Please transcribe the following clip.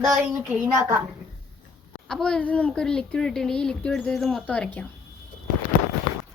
ഇനി ക്ലീൻ ആക്കാം. അപ്പോൾ ഇത് നമുക്കൊരു ലിക്വിഡ് ഇട്ടിട്ടുണ്ട്. ഈ ലിക്വിഡ് എടുത്ത് ഇത് മൊത്തം ഉരയ്ക്കാം.